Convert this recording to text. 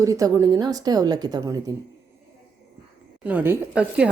ಪೂರಿ ತಗೊಂಡಿದ್ದೀನೋ ಅಷ್ಟೇ ಅವಲಕ್ಕಿ ತಗೊಂಡಿದ್ದೀನಿ. ನೋಡಿ, ಅಕ್ಕಿ.